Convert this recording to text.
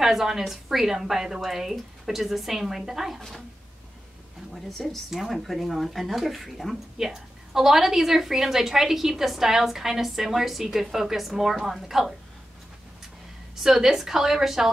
Has on is Freedom, by the way, which is the same wig that I have on. And what is this? Now I'm putting on another Freedom. Yeah. A lot of these are Freedoms. I tried to keep the styles kind of similar so you could focus more on the color. So this color Rashelle